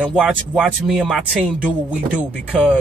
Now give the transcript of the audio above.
And watch me and my team do what we do, because